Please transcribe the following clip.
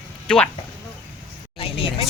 จวด นี่ นี่